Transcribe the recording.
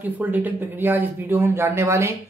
की full detail प्रक्रिया इस वीडियो में हम जानने वाले हैं।